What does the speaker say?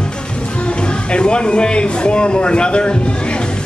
In one way, form, or another,